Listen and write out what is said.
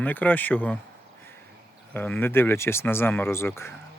Найкращого, не дивлячись на заморозок.